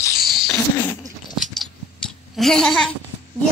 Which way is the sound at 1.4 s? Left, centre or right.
Centre.